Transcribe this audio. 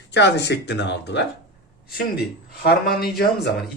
Kase şeklini aldılar. Şimdi harmanlayacağım zaman.